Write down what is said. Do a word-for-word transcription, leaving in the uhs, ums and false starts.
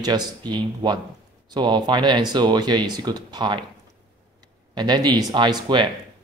Just being one. So our final answer over here is equal to pi. And then this is I squared.